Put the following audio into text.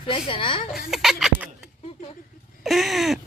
ఫ్రెషనా?